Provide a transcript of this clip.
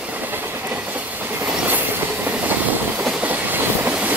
(no speech)